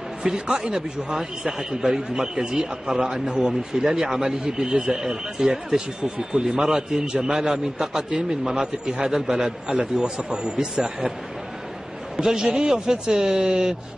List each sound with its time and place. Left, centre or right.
0.2 s a man's voice: right
12.2 s a man's voice: centre